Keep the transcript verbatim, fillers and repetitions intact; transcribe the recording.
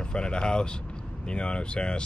In front of the house. You know what I'm saying?